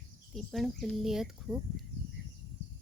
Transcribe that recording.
ती पण फुलली आहेत खूप.